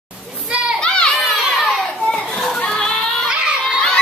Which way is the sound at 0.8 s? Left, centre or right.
Centre.